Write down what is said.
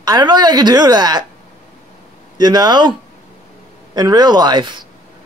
I don't think I could do that. You know? In real life.